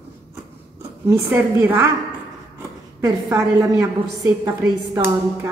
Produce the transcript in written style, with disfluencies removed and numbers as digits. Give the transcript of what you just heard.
Mi servirà per fare la mia borsetta preistorica.